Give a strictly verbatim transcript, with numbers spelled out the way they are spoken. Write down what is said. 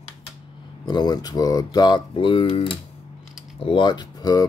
Then I went to a dark blue, a light purple.